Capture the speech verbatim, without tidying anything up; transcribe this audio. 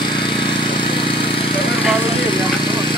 Kemer bağlı değil yani.